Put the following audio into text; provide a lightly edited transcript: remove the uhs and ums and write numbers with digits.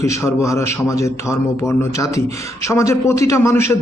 সর্বহারা সমাজের ধর্ম, বর্ণ, জাতি, সমাজের প্রতিটা মানুষের।